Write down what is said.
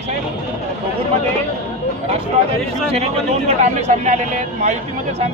भगूरमध्ये राष्ट्रवादी आणि शिवसेनेचे दोन गट आमने सामने आलेले आहेत. महायुतीमध्ये.